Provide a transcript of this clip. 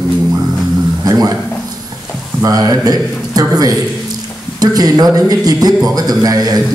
Hải ngoại. Và để thưa quý vị, trước khi nói đến cái chi tiết của cái tượng này.